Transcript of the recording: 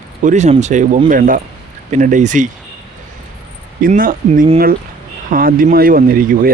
ഒരു സംശയവും വേണ്ട. പിന്നെ ഡെയ്സി, ഇന്ന് നിങ്ങൾ ആദ്യമായി വന്നിരിക്കുകയാണ്.